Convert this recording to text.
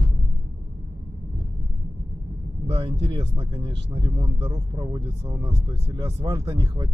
Да, интересно, конечно, ремонт дорог проводится у нас. То есть или асфальта не хватило.